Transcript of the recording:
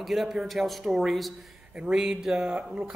Get up here and tell stories and read little.